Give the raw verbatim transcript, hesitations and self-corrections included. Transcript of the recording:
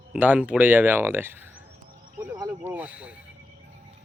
ধান পড়ে যাবে আমাদের। বললে ভালো বড় মাছ পড়ে।